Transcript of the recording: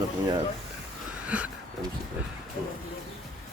Zapomniałem. Ja muszę teraz przytrzymać.